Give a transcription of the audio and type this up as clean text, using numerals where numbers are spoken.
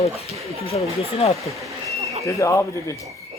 2-3 videosunu attım. Dedi abi dedi.